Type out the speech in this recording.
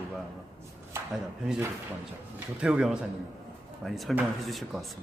아니다, 변희재 대표가 아니죠. 우리 도태우 변호사님이 많이 설명을 해주실 것 같습니다.